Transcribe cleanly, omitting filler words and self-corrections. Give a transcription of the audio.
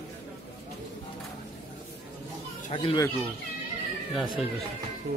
শাকিল ভাই কো?